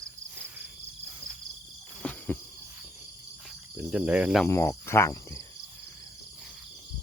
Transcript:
เป็นจังไดน้ำหมอกข้าง